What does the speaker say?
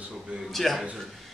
So big. Yeah.